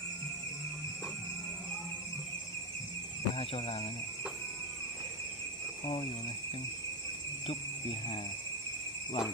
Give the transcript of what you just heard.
วิหารโจลางนะเนี่ย โอ้อยู่นะเป็น จุบวิหาร วาง